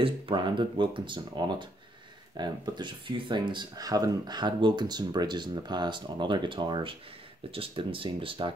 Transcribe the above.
Is branded Wilkinson on it, but there's a few things, having had Wilkinson bridges in the past on other guitars, that just didn't seem to stack.